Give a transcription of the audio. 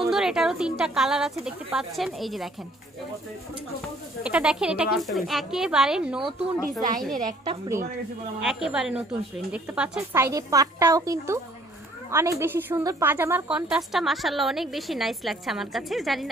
সুন্দর, এটারও তিনটা কালার আছে দেখতে পাচ্ছেন। এই যে দেখেন, এটা দেখেন, এটা কিন্তু একেবারে নতুন ডিজাইনের একটা প্রিন্ট, একেবারে নতুন প্রিন্ট দেখতে পাচ্ছেন। সাইডে পাটটাও কিন্তু অনেক বেশি সুন্দর, পাজামার কন্ট্রাস্টটা মাশাআল্লাহ অনেক বেশি নাইস লাগছে আমার কাছে, জানি না।